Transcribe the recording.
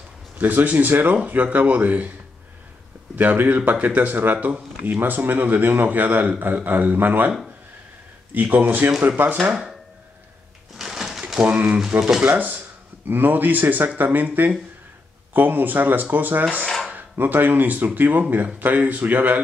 Les soy sincero, yo acabo de abrir el paquete hace rato y más o menos le di una ojeada al manual. Y como siempre pasa con Rotoplas, no dice exactamente cómo usar las cosas, no trae un instructivo. Mira, trae su llave.